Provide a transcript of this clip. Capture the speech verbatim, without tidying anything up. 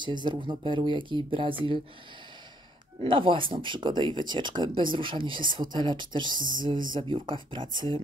Zarówno Peru, jak i Brazil na własną przygodę i wycieczkę, bez ruszania się z fotela czy też z, z biurka w pracy.